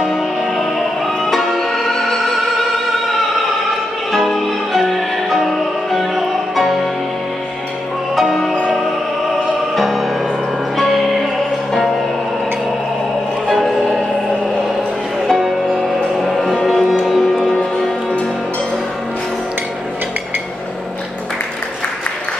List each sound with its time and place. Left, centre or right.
1.2 s music: centre
4.1 s music: centre
8.2 s music: centre
9.8 s music: centre
16.2 s music: centre
17.3 s music: centre